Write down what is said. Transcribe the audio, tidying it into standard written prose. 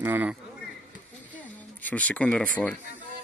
No, no. Sul secondo era fuori.